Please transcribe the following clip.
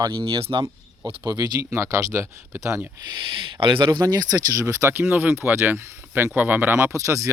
Ani nie znam odpowiedzi na każde pytanie. Ale zarówno nie chcecie, żeby w takim nowym kładzie pękła wam rama podczas